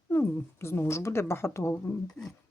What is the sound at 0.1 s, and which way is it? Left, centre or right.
Speech, left.